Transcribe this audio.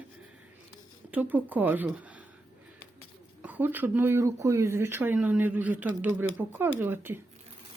То покажу. Хоч одною рукою, звичайно, не дуже так добре показувати.